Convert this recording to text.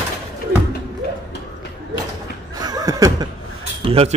You have to.